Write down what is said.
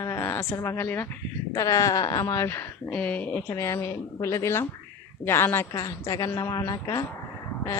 আছেন বাঙালিরা, তারা আমার এখানে আমি বলে দিলাম যে আনাকা, জায়গার নাম আনাকা।